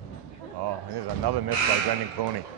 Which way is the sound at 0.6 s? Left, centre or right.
Right.